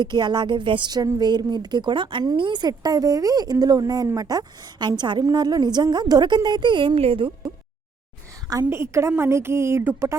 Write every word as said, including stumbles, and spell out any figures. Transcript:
అలాగే western wear మీదకి కూడా అన్నీ సెట్ అయ్యేవి ఇందులో ఉన్నాయన్నమాట. అండ్ చార్మినార్లో నిజంగా దొరకంది అయితే ఏం లేదు. అండ్ ఇక్కడ మనకి ఈ దుప్పటా.